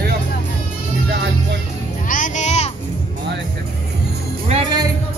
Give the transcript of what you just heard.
Ready?